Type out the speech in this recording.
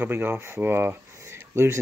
Coming off losing.